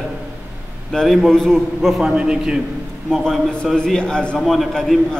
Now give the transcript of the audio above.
در این موضوع بفهمید که مقاومت سازی از زمان قدیم.